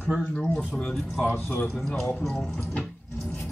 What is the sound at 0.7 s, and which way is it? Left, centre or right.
Speech, centre.